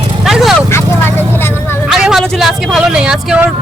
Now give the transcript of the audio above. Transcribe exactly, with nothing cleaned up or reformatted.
তাই তো? আগে ভালো ছিল, এখন ভালো। আগে ভালো ছিল, আজকে ভালো নেই। আজকে ওর।